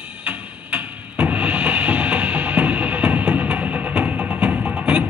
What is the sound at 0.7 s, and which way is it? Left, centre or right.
Music, right.